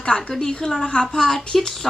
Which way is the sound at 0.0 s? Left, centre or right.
Centre.